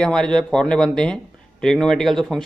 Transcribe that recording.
हमारे जो है फॉर्मूले बनते हैं ट्रिग्नोमेट्रिकल जो फंक्शन।